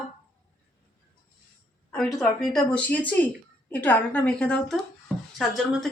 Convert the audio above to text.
আমি একটু তরকারিটা বসিয়েছি, একটু আটাটা মেখে দাও তো। সাতজন মতো।